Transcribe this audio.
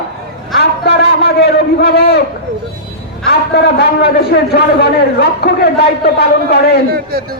আপনারা আমাদের অভিভাবক, আপনারা বাংলাদেশের জনগণের রক্ষকের দায়িত্ব পালন করেন।